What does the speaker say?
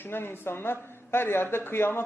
Düşünen insanlar her yerde kıyama.